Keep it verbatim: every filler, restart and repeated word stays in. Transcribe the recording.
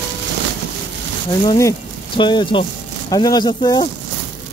할머니, 저예요, 저. 안녕하셨어요?